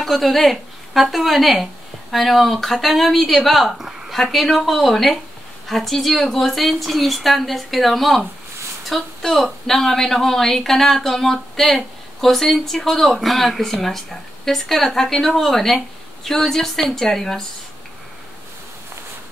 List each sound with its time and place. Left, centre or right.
0.0 s a woman's voice: centre